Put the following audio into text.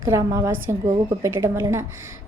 అమావాస్య గోవుకు పెట్టడం వలన.